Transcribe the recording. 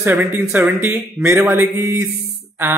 1770, मेरे वाले की।